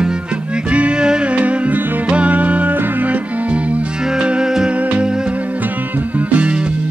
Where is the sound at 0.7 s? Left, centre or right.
Right.